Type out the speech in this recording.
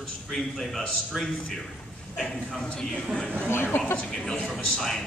Screenplay about string theory, they can come to you and call your office and get help from a scientist.